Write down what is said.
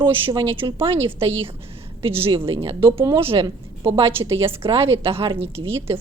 Вирощування тюльпанів та їх підживлення допоможе побачити яскраві та гарні квіти.